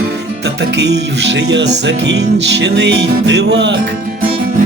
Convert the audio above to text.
Та такий вже я закінчений дивак.